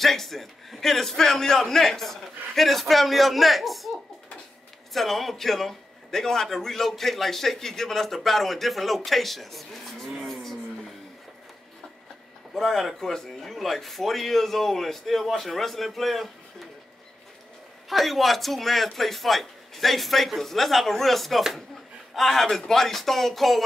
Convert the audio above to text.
Jason. Hit his family up next. Hit his family up next. Tell him I'm gonna kill him. They gonna have to relocate like Shaky giving us the battle in different locations. But I got a question. You like 40 years old and still watching wrestling player? How you watch two mans play fight? They fakers. Let's have a real scuffle. I have his body stone cold.